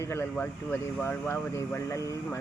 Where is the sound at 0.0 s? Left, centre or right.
Left.